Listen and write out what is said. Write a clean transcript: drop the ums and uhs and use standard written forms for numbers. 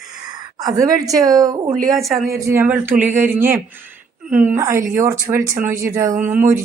അത് ഉള്ളി കാച്ചാന്ന് വിചാരിച്ച് ഞാൻ വെളുത്തുള്ളി കരിഞ്ഞ് അതിലേക്ക് കുറച്ച് വെളിച്ചെണ്ണ ഒഴിച്ചിട്ട് അതൊന്ന്.